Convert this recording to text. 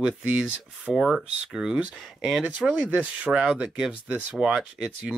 With these four screws, and it's really this shroud that gives this watch its unique.